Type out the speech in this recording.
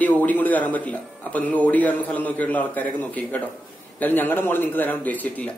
ഓടി കൊണ്ട് കയറാൻ പറ്റില്ല. അപ്പൊ നിങ്ങൾ ഓടി കയറുന്ന സ്ഥലം നോക്കിയിട്ടുള്ള ആൾക്കാരൊക്കെ നോക്കി കേട്ടോ. എന്തായാലും ഞങ്ങളുടെ മോളെ നിങ്ങൾക്ക് തരാൻ ഉദ്ദേശിച്ചിട്ടില്ല.